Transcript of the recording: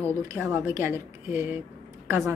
Olur ki, əlavə gəlir qazanc.